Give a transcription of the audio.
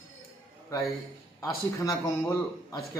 প্রায় 80খানা কম্বল আজকে।